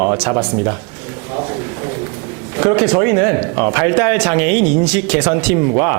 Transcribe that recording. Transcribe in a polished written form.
잡았습니다. 그렇게 저희는 발달장애인 인식 개선팀과